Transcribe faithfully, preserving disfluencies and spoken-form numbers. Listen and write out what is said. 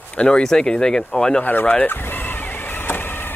I know what you're thinking. You're thinking, oh, I know how to ride it.